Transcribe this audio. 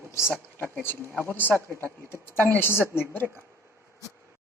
साखर टाकायची नाही. अगोदर साखर टाकली तर चांगल्या शिजत नाही बरं का.